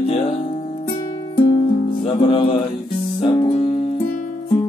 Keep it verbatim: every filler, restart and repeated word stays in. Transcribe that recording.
Забрала их с собой.